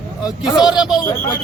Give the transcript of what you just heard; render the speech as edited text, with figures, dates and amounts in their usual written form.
ಕಿಶೋರ್ ಎಂಬ.